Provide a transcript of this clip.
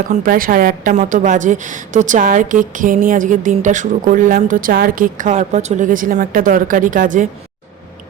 এখন প্রায় 8:30 মতো বাজে। তো চা আর কেক খেয়ে নিয়ে আজকের দিনটা শুরু করলাম। তো চা আর কেক খাওয়ার পর চলে গেছিলাম একটা দরকারি কাজে।